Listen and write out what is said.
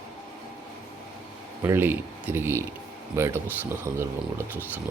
మళ్ళీ తిరిగి బయటకు వస్తున్న సందర్భం కూడా చూస్తున్నాం.